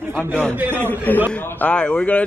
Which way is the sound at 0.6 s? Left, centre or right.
Right.